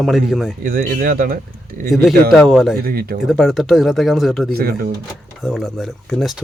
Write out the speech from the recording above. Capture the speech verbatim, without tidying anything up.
നമ്മളിരിക്കുന്നത്. ഇത് ഇതിനകത്താണ്. ഇത് ഹീറ്റ് ആവുമല്ലേ? ഇത് ഹീറ്റ്. ഇത് പഴുത്തിട്ട് ഇതിനകത്തേക്കാണ് സിഗരറ്റ് എത്തിക്കുന്നത്. സിഗരറ്റ്. അത് കൊള്ളാം എന്തായാലും. പിന്നെ.